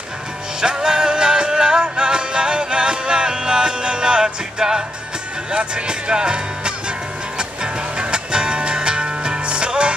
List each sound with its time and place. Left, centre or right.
0.6 s music: centre
5.5 s speech: right
7.3 s music: right